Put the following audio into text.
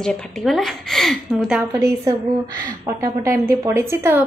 ଫାଟିଗଲା। ମୁଁ ତାପରେ ଏସବୁ ଅଟା ଫଟା ଏମିତି ପଡ଼ିଛି ତ।